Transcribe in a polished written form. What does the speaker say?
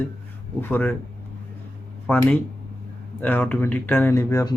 উপরে পানি অটোমেটিক টানে নেবে।